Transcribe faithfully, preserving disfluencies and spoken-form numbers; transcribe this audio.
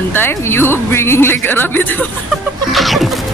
Time you bringing like a rabbit.